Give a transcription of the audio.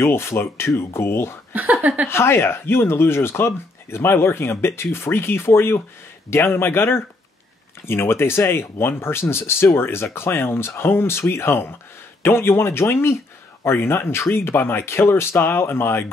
You'll float too, ghoul. Hiya, you in the Losers Club. Is my lurking a bit too freaky for you? Down in my gutter? You know what they say, one person's sewer is a clown's home sweet home. Don't you want to join me? Are you not intrigued by my killer style and my